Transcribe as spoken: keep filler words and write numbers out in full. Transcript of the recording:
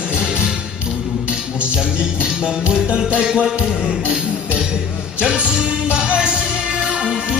无论有啥物困难，袂当解决的问题，暂时嘛爱想。